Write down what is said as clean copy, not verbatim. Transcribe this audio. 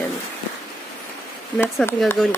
Next natin gagawin.